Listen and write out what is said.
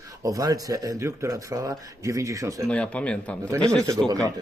O walce Andrew, która trwała 90 sekund. No ja pamiętam. To też No to nie możesz tego jest sztuka. pamiętać.